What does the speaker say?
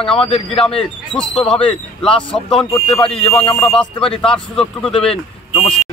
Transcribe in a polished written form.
আমাদের গ্রামে সুস্থভাবে লাশ শবদাহন করতে পারি এবং আমরা বাঁচতে পারি, তার সুযোগটুকু দেবেন। নমস্কার।